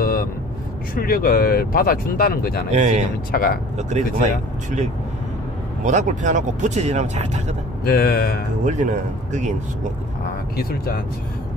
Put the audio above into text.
출력을 받아준다는 거잖아요. 예, 지금 차가. 그래도 그만 출력 모닥불 펴놓고 부채질하면 잘 타거든. 네. 그 원리는 거기 있는. 아, 기술자. 참.